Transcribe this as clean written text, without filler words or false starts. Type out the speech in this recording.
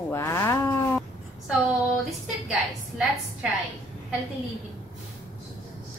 Wow! So, this is it, guys. Let's try. Healthy living.